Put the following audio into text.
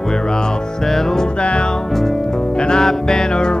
Where I'll settle down. And I've been